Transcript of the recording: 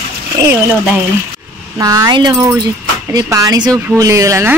ଏ ଓଲେ ଓଦା ହେଇଗଲି। ନାଇଁ ଲୋ, ହଉଛି। ଆରେ ପାଣି ସବୁ ଫୁଲ ହେଇଗଲା ନା।